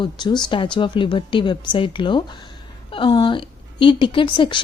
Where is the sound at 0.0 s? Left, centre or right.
Centre.